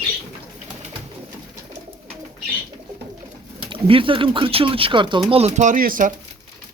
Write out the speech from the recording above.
Bir takım kırçıllı çıkartalım. Alın, tarihi eser.